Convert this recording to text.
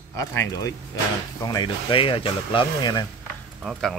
S2,5. Con này được cái trợ lực lớn nha anh em. Nó cần.